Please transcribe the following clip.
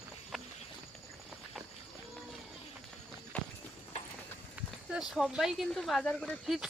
তো সবাই কিন্তু বাজার করে ফিরছে।